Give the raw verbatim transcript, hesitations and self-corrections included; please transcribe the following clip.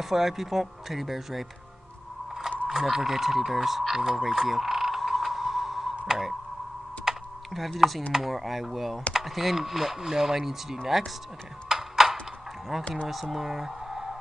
F Y I people, teddy bears rape. Never get teddy bears. They will rape you. Alright. If I have to do this anymore, I will. I think I know what I need to do next. Okay. Walking noise somewhere.